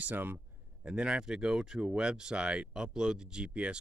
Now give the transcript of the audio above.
Them, and then I have to go to a website, upload the GPS.